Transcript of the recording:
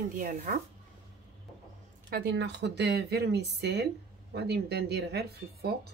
ديالها. غادي ناخذ vermicelle وغادي نبدا ندير غير في الفوق.